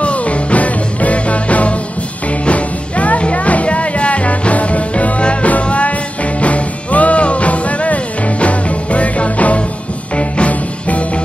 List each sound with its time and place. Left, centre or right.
0.0 s music: left